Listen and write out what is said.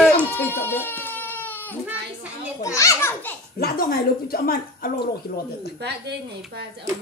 Ang thei ta ve. La do ngai lo pi chu aman alo lo kilo te. Birthday nei pa chu.